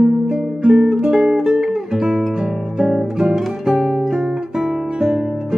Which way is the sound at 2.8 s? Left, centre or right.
Centre.